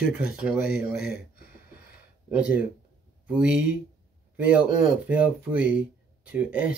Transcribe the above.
Two questions right here, right here. What's it? Feel free to ask.